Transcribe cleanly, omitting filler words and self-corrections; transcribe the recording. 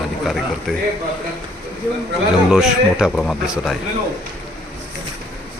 आणि कार्यकर्ते, जल्लोष मोठ्या प्रमाणात दिसत आहे.